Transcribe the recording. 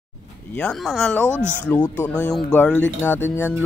Yan mga lods, luto na yung garlic natin yan.